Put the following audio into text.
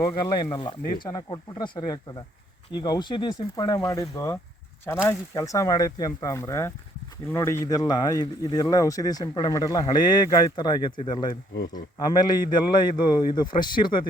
ಹೋಗಲ್ಲ, ಇನ್ನಲ್ಲ. ನೀರು ಚೆನ್ನಾಗಿ ಕೊಟ್ಬಿಟ್ರೆ ಸರಿ ಆಗ್ತದೆ. ಈಗ ಔಷಧಿ ಸಿಂಪಡಣೆ ಮಾಡಿದ್ದು ಚೆನ್ನಾಗಿ ಕೆಲಸ ಮಾಡೈತಿ ಅಂತ ಅಂದರೆ, ಇಲ್ಲಿ ನೋಡಿ, ಇದೆಲ್ಲ ಔಷಧಿ ಸಿಂಪಡಣೆ ಮಾಡಿರಲ್ಲ, ಹಳೇ ಗಾಯ ಥರ ಆಗೈತಿ ಇದೆಲ್ಲ ಇದು. ಆಮೇಲೆ ಇದೆಲ್ಲ ಇದು ಫ್ರೆಶ್ ಇರ್ತೈತಿ.